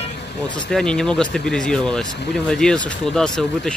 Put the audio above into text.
Вот, состояние немного стабилизировалось. Будем надеяться, что удастся его вытащить.